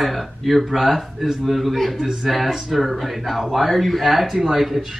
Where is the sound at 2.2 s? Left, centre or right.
Centre.